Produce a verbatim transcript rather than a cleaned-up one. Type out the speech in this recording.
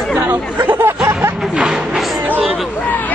No. A little bit.